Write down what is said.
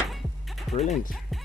Brilliant.